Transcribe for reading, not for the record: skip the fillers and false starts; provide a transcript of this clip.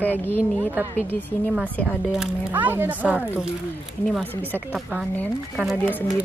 Kayak gini, tapi di sini masih ada yang merah dan besar tuh. Ini masih bisa kita panen karena dia sendiri.